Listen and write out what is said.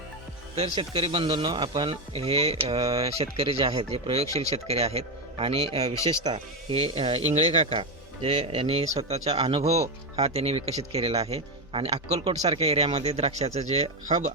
तर शेतकरी बंधूंनो, आपण हे शेतकरी जे आहेत, जे प्रयोगशील शेतकरी आहेत आणि विशेषतः हे इंगळे काका जे यांनी स्वतःचा अनुभव हा त्यांनी विकसित केलेला आहे आणि अक्कलकोटसारख्या एरियामध्ये द्राक्षाचं जे हब.